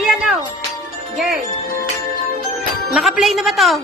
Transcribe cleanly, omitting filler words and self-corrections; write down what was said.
Yan o. Okay. Naka-play na ba to?